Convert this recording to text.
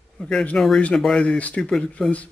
Okay, there's no reason to buy these stupid